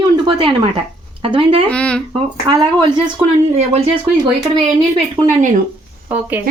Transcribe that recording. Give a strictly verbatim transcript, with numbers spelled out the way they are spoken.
ఉండిపోతాయి అన్నమాట. అర్థమైందా? మ్మ్. ఓ, అలాగా ఒలిచేసుకుని ఒలిచేసుకుని ఇదిగో ఇక్కడ వేడి నీళ్ళు పెట్టుకున్నాను నేను. ఓకే.